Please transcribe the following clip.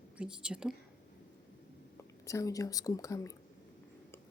Widzicie to? Cały dział z gumkami.